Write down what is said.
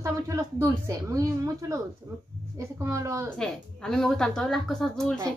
Mucho los dulces, muy mucho lo dulce. Ese es como lo... Sí, a mí me gustan todas las cosas dulces.